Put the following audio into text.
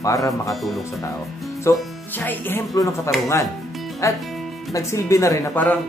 Para makatulong sa tao. So, siya ay ehemplo ng katarungan. At nagsilbi na rin na parang